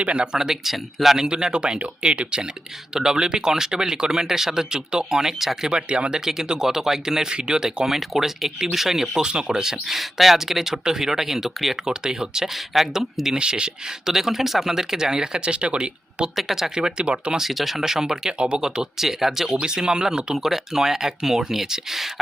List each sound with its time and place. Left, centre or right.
0.0 s speech: right
0.3 s speech: centre
1.3 s speech: right
5.2 s speech: centre
5.6 s speech: right
12.7 s speech: centre
13.4 s speech: right
14.1 s speech: centre
15.4 s speech: right
16.3 s speech: centre; by 17.3 s right
17.3 s speech: centre
18.3 s speech: right
18.6 s speech: centre
19.5 s speech: centre